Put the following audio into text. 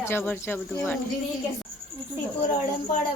જબર છે બધું વાટે. સીપુ રડે પડે.